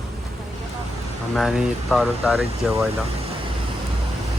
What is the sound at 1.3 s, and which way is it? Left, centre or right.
Speech, centre.